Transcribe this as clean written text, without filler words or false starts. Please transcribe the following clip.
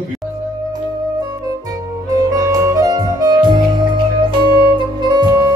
(no speech)